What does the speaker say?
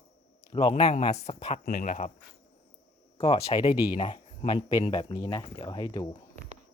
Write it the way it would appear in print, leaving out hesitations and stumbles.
ลองนั่งมาสักพักหนึ่งแล้วครับ ก็ใช้ได้ดีนะ มันเป็นแบบนี้นะ เดี๋ยวให้ดู